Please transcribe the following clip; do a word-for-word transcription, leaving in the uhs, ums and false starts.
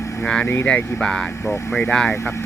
งานนี้ได้กี่บาทบอกไม่ได้ครับ